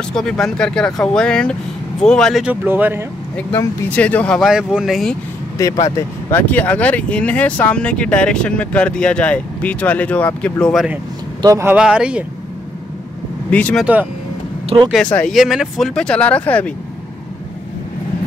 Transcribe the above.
को भी बंद करके रखा हुआ है एंड वो वाले जो ब्लोवर हैं एकदम पीछे जो हवा है वो नहीं दे पाते। बाकी अगर इन्हें सामने की डायरेक्शन में कर दिया जाए, बीच वाले जो आपके ब्लोवर हैं, तो अब हवा आ रही है बीच में, तो थ्रो कैसा है? ये मैंने फुल पे चला रखा है अभी।